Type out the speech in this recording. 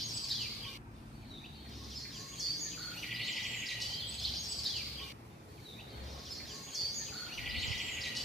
(no speech)